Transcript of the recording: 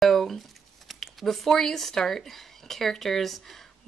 So before you start, characters